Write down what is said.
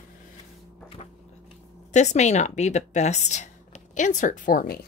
This may not be the best insert for me.